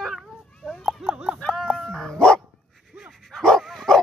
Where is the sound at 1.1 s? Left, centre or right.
Centre.